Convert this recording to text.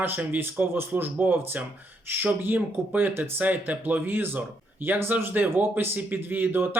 Нашим військовослужбовцям, щоб їм купити цей тепловізор. Як завжди, в описі під відео.